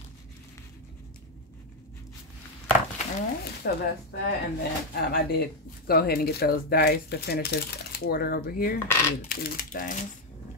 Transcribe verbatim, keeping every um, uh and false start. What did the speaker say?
All right, so that's that. And then um, I did go ahead and get those dice to finish this order over here. These dice.